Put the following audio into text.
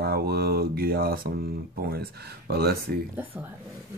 I will give y'all some points. But let's see. That's a lot.